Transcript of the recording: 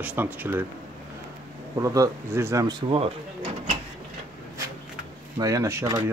Daşdan tikilib. Burada zirzəmisi var. Müəyyən əşyalar.